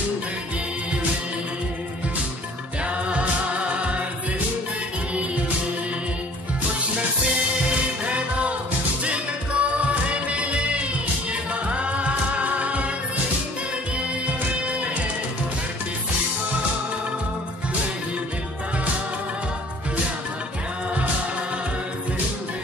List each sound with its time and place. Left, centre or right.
2.8 s music: right
8.0 s music: right
14.7 s music: right